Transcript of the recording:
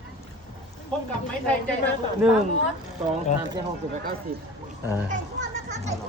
พบกับไม้ไทยใจมา 1 2 3 4 6 7 8 9 10 เออ